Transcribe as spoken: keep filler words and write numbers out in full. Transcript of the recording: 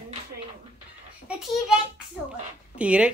The T-Rex Zord. T-Rex.